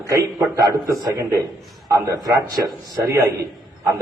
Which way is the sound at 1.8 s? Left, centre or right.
Right.